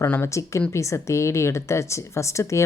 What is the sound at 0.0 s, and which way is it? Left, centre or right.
Speech, left.